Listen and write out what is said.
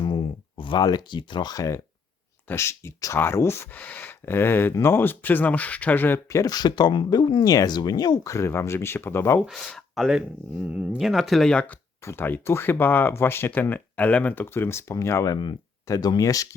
Walki, trochę też i czarów. No, przyznam szczerze, pierwszy tom był niezły, nie ukrywam, że mi się podobał, ale nie na tyle jak tutaj. Tu chyba właśnie ten element, o którym wspomniałem, te domieszki.